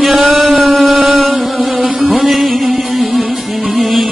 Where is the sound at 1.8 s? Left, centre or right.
Right.